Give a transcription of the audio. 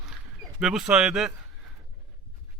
Ve bu sayede.